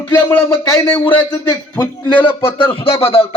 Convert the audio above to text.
फुटल्यामुळं मग काही नाही उरायचं, ते फुटलेलं पत्तर सुद्धा बदलतात.